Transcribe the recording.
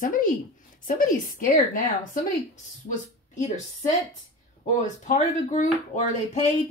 Somebody's scared now. Somebody was either sent or was part of a group or they paid.